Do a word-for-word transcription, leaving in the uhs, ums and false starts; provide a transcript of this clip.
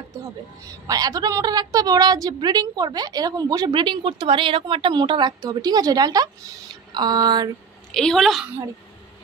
রাখতে হবে, মানে এতটা মোটা রাখতে হবে ওরা যে ব্রিডিং করবে, এরকম বসে ব্রিডিং করতে পারে, এরকম একটা মোটা রাখতে হবে, ঠিক আছে ডালটা। আর এই হলো হাঁড়ি।